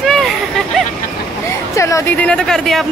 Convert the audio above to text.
चलो दीदी ने तो कर दिया।